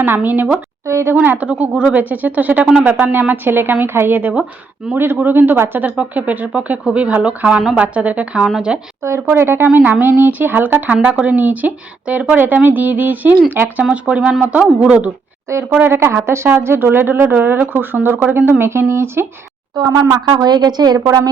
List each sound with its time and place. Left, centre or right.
0.0 s speech: right
0.9 s a sound: right
1.1 s speech: right
5.8 s speech: right
9.0 s speech: right
9.7 s speech: right
13.9 s speech: centre
15.8 s speech: right
18.6 s speech: right
19.8 s speech: right